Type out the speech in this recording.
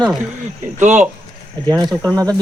તો જેના છોકરાના તો.